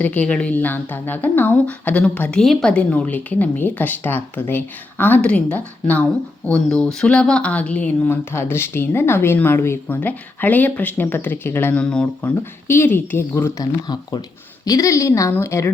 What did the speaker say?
ಪತ್ರಿಕೆಗಳು ಇಲ್ಲ ಅಂತಾದಾಗ ನಾವು ಅದನ್ನು ಪದೇ ಪದೇ ನೋಡಲಿಕ್ಕೆ ನಮಗೆ ಕಷ್ಟ ಆಗ್ತದೆ. ಆದ್ದರಿಂದ ನಾವು ಒಂದು ಸುಲಭ ಆಗಲಿ ಎನ್ನುವಂತಹ ದೃಷ್ಟಿಯಿಂದ ನಾವೇನು ಮಾಡಬೇಕು ಅಂದರೆ, ಹಳೆಯ ಪ್ರಶ್ನೆ ಪತ್ರಿಕೆಗಳನ್ನು ನೋಡಿಕೊಂಡು ಈ ರೀತಿಯ ಗುರುತನ್ನು ಹಾಕ್ಕೊಳ್ಳಿ. ಇದರಲ್ಲಿ ನಾನು ಎರಡು.